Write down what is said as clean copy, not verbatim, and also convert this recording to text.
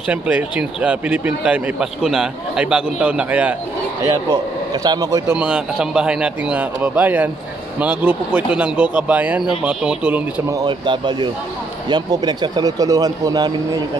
Siyempre, since Philippine time ay Pasko na, ay bagong taon na, kaya ayan po, kasama ko itong mga kasambahay nating mga kababayan, mga grupo po ito ng Go Kabayan, no, mga tumutulong din sa mga OFW. Yan po, pinagsasalu-saluhan po namin ngayon.